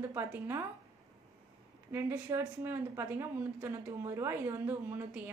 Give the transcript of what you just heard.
வந்து பார்த்திங்கன்னா ரெண்டு ஷர்ட்ஸுமே வந்து பார்த்திங்கன்னா 399 ரூபா. இது வந்து 380.